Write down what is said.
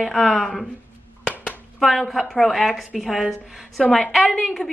Final Cut Pro X because so my editing could be